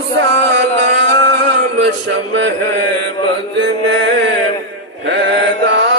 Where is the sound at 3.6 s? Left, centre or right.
Right.